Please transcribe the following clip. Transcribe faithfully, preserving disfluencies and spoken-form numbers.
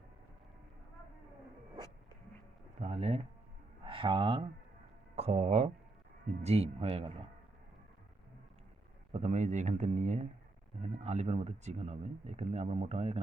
তাহলে হা খ জিম হয়ে গেল। প্রথমে এই যে এখান থেকে নিয়ে এখানে আলিফের মতো চিকন হবে, এখানে আবার মোটা হয়, এখানে।